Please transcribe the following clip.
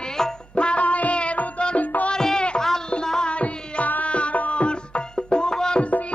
হারায়ে রুদন করে আল্লাহর আরশ। ভুবন।